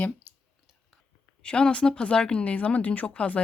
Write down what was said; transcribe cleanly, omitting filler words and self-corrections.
Şu an aslında pazar günündeyiz ama dün çok fazla